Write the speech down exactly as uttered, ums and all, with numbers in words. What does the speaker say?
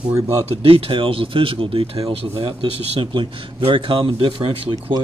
Worry about the details, the physical details of that. This is simply very common differential equation.